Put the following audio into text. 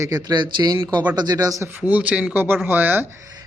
এক্ষেত্রে চেইন কভারটা যেটা আছে ফুল চেইন কভার হয়।